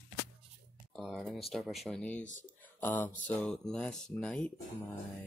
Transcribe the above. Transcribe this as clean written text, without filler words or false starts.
Alright, I'm gonna start by showing these. So last night, my